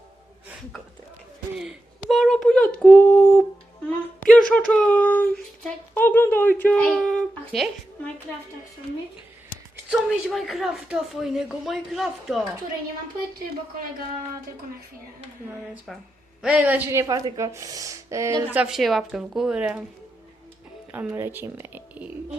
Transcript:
Kotek. Wara podatku. No. Pierwsza część. Tak. Oglądajcie. Ej, a Nie? Minecrafta chcą mieć? Chcą mieć Minecrafta, fajnego Minecrafta. Której nie mam płyty, bo kolega tylko na chwilę. No więc pa. No, znaczy nie pa, tylko Dobra. zostawcie łapkę w górę. A my lecimy i.